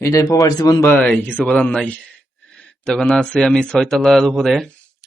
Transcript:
এটাই প্রবাস জীবন ভাই, কিছু করার নাই। তখন আছে আমি ছয়তলার উপরে।